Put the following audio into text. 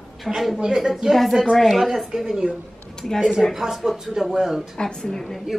And yeah, the You guys are great. God has given you You guys is your passport to the world. Absolutely. You